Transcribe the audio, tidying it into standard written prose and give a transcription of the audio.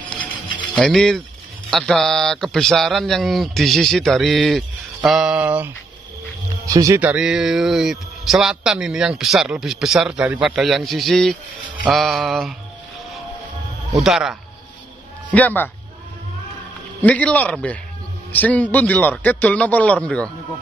Nah, ini ada kebesaran yang di sisi dari selatan ini yang besar, lebih besar daripada yang sisi utara. Nggih, Mbah. Niki lor, Mbah. Sing pundi lor? Kidul napa lor mriku?